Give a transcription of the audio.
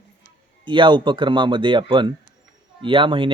या उपक्रमामध्ये आपण या महिन्या.